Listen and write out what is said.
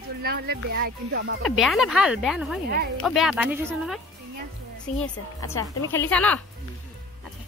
বেয়া নে ভাল? বেয়া নহয় নেকি? অ' বেয়া, বান্ধি থৈছে নহয়, ছিঙি আছে। আচ্ছা, তুমি খেলিছা ন? আচ্ছা।